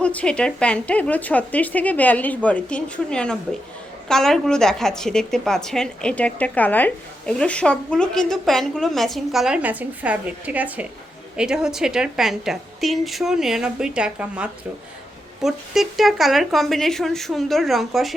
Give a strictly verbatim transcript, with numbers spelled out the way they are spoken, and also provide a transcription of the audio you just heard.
হচ্ছে এটার প্যান্টটা। এগুলো ছত্রিশ থেকে বিয়াল্লিশ বডি, তিনশো নিরানব্বই। কালারগুলো দেখাচ্ছি, দেখতে পাচ্ছেন এটা একটা কালার। এগুলো সবগুলো কিন্তু প্যান্টগুলো matching colour, matching fabric, ঠিক আছে? এটা হচ্ছে এটার প্যান্টটা, তিনশো নিরানব্বই টাকা মাত্র। প্রত্যেকটা কালার কম্বিনেশন সুন্দর, রং কষে।